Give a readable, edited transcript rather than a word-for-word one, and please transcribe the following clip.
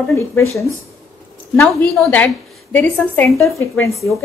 Equations. Now we know that there is some center frequency. Okay.